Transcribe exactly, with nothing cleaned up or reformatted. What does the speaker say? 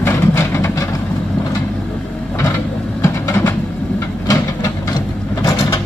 (no speech)